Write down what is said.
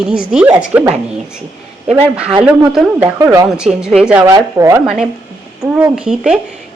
জিনিস দিয়েই আজকে বানিয়েছি। এবার ভালো মতন দেখো রং চেঞ্জ হয়ে যাওয়ার পর, মানে পুরো ঘিতে।